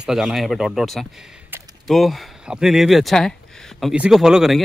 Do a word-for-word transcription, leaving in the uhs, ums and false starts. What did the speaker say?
जाना है, यहाँ पे डॉट डॉट्स हैं, तो अपने लिए भी अच्छा है, हम इसी को फॉलो करेंगे।